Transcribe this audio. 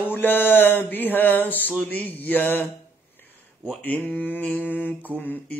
أولى بها صليا. وإن منكم.